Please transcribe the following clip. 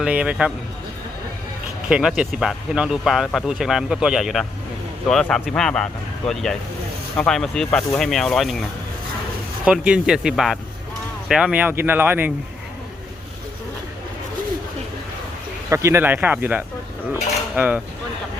เลไปครับ เข่งละ70 บาทพี่น้องดูปลาทูเชียงรายมันก็ตัวใหญ่อยู่นะ ตัวละ35 บาทนะตัวใหญ่ๆน้องไฟมาซื้อปลาทูให้แมว100นะ คนกิน70 บาท แต่ว่าแมวกินละ100ก็กินได้หลายคาบอยู่แหละ เออ คนกับ